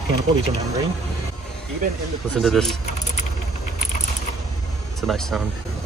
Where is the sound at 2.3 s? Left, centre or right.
Centre.